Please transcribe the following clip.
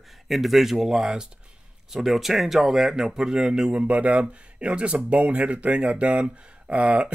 individualized. So they'll change all that and they'll put it in a new one. But, you know, just a boneheaded thing I've done.